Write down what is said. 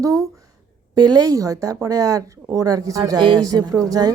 পেলেই হয়, তারপরে আর ওর আর কিছু যায় এই যে প্রভু। যাই।